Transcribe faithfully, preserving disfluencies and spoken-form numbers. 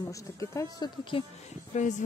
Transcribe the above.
Что Китай все-таки производитель.